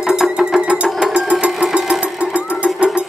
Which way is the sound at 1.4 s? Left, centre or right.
Centre.